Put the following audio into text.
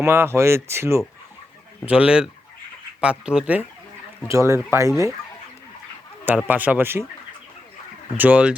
জমা হয়েছিল জলের পাত্রতে, জলের পাইপে, তার পাশাপাশি জল।